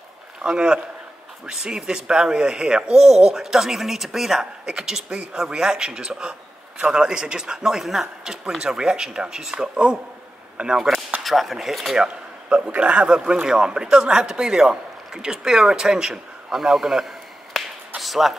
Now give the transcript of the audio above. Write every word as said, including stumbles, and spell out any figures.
I'm gonna receive this barrier here, or it doesn't even need to be that. It could just be her reaction, just like, so I go like this, it just, not even that, just brings her reaction down. She's just like, oh, and now I'm gonna trap and hit here. But we're gonna have her bring the arm, but it doesn't have to be the arm. It can just be her attention. I'm now gonna slap.